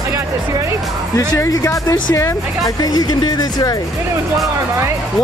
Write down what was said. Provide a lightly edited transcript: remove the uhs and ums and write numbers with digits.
I got this. You ready? You sure you got this, Shan? I think you can do this right. Do it with one arm, all right?